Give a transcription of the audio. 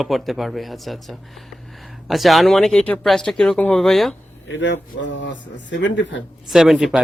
পড়তে পারবে। আচ্ছা আচ্ছা আচ্ছা, আনুমানিক এটার প্রাইসটা কিরকম হবে ভাইয়া? এটা 75। 75।